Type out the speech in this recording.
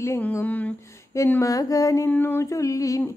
N മകനെന്നു ചൊല്ലി.